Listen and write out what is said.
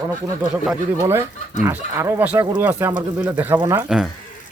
কোনো কোনো দর্শক ভাই যদি বলে আরো বাসা গরু আছে আমার, কিন্তু এগুলো দেখাবো না। হ্যাঁ।